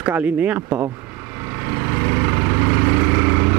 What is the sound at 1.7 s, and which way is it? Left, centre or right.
Vehicle, right.